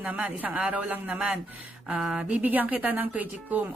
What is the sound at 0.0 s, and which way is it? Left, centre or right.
Speech, right.